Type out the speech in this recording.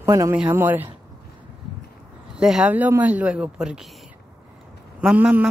Bueno, mis amores, les hablo más luego porque más.